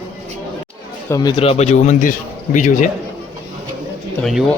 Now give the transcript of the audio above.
તો મિત્રો, આ બાજુ મંદિર બીજું છે, તમે જુઓ.